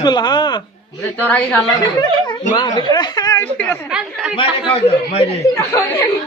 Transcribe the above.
হ্যাঁ। তোর আগে খাওয়া লাগবে। না, ঠিক আছে। মাইরে খাওয়া দাও, মাইরে।